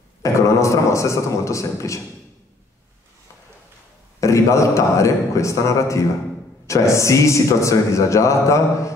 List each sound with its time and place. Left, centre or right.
0.2 s a man's voice: left
4.2 s a man's voice: left